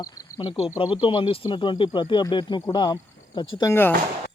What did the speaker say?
మనకు ప్రభుత్వం అందిస్తున్నటువంటి ప్రతి అప్డేట్ను కూడా ఖచ్చితంగా.